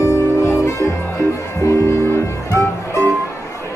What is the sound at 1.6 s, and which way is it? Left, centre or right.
Music, left.